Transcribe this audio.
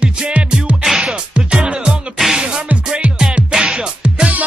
Jam you enter. The join along and Pee Wee Herman's great adventure.